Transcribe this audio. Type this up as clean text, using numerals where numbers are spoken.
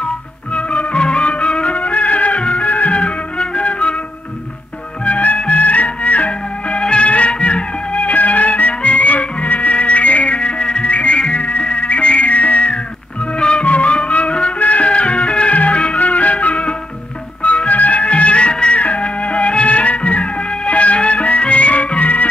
(no speech)